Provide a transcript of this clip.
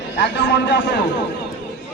একদম মঞ্চে আসো।